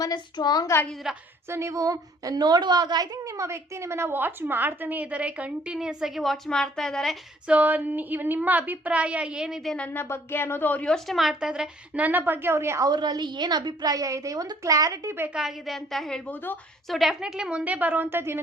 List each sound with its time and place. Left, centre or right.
0.0 s a woman's voice: left
1.1 s a woman's voice: centre
1.5 s a woman's voice: right
3.2 s a woman's voice: right; by 7.2 s centre
7.4 s a woman's voice: right
9.7 s a woman's voice: left
10.8 s a woman's voice: centre
11.3 s a woman's voice: centre
11.9 s a woman's voice: right
12.9 s a woman's voice: right
15.4 s a woman's voice: centre
16.3 s a woman's voice: left
16.9 s a woman's voice: centre
17.6 s a woman's voice: right